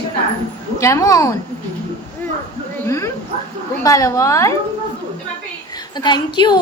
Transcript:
কেমন? খুব ভালো বল। Thank you.